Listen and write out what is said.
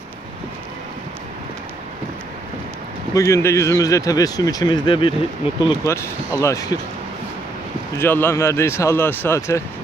Bugün de yüzümüzde tebessüm, içimizde bir mutluluk var. Allah'a şükür. Yüce Allah'ın verdiği sağlığa, sıhhate.